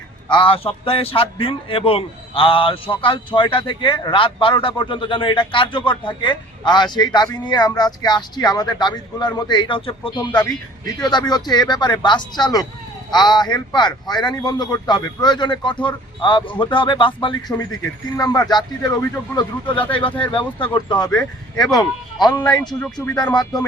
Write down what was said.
সপ্তাহে 7 দিন এবং সকাল 6টা থেকে রাত 12টা পর্যন্ত যেন এটা কার্যকর থাকে, সেই দাবি নিয়ে আমরা আজকে আসছি। আমাদের দাবিগুলোর মধ্যে এটা হচ্ছে প্রথম দাবি। দ্বিতীয় দাবি হচ্ছে এ ব্যাপারে বাস চালক, হেল্পার হয়রানি বন্ধ করতে হবে, প্রয়োজনে কঠোর হতে হবে বাস মালিক সমিতিকে। 3 নম্বর, যাত্রীদের অভিযোগগুলো দ্রুত যাচাই বাছাইয়ের ব্যবস্থা করতে হবে এবং অনলাইন সুযোগ সুবিধার মাধ্যমে।